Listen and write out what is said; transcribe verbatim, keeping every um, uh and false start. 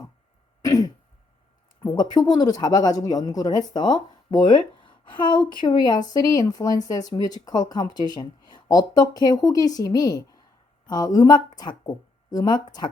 뭔가 표본으로 잡아가지고 연구를 했어. 뭘? How curiosity influences musical composition. 어떻게 호기심이 어, 음악 작곡, 음악 작.